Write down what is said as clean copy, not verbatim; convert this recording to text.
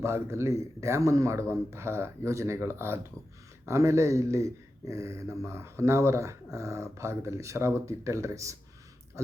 ಭಾಗದಲ್ಲಿ ಡ್ಯಾಮನ್ನು ಮಾಡುವಂತಹ ಯೋಜನೆಗಳು ಆದವು. ಆಮೇಲೆ ಇಲ್ಲಿ ನಮ್ಮ ಹೊನ್ನಾವರ ಭಾಗದಲ್ಲಿ ಶರಾವತಿ ಟೆಲ್ರೇಸ್.